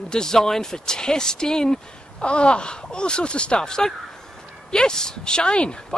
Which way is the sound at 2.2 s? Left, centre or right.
Left.